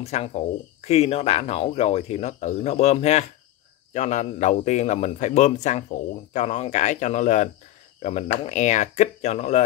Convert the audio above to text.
Xăng phụ khi nó đã nổ rồi thì nó tự nó bơm ha. Cho nên đầu tiên là mình phải bơm xăng phụ cho nó một cái cho nó lên, rồi mình đóng e kích cho nó lên.